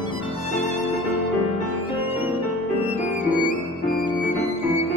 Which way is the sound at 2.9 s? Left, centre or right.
Left.